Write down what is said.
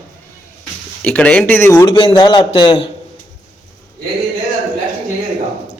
ఇక్కడ ఏంటి ఇది ఊడిపోయిందా లేకపోతే? ఏది లేదు, అది ప్లాస్టింగ్ చేయలేదు.